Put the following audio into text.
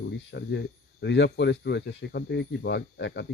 উড়িষ্যার যে reserve forest রয়েছে সেখান থেকে কি বাঘ একাধিক?